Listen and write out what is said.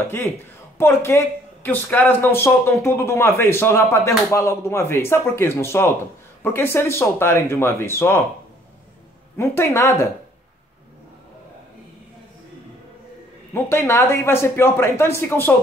Aqui, por que que os caras não soltam tudo de uma vez só, já para derrubar logo de uma vez? Sabe por que eles não soltam? Porque se eles soltarem de uma vez só, não tem nada. Não tem nada e vai ser pior para. Então eles ficam soltando.